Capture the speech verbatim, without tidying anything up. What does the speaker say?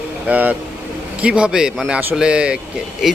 আহ, কিভাবে মানে আসলে এই।